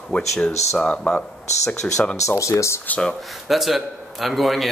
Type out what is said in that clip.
which is about 6 or 7 Celsius. So that's it. I'm going in.